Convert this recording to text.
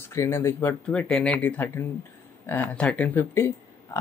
ସ୍କ୍ରିନ୍ରେ ଦେଖିପାରୁଥିବେ 1080 1350।